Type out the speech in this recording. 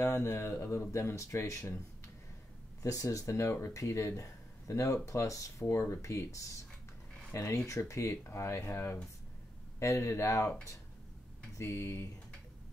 Done a little demonstration. This is the note repeated, the note plus 4 repeats. And in each repeat I have edited out the